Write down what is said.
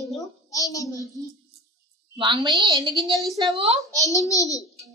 8. వాంగ్మయి, ఎన్ని గింజలు తీసావు? 8.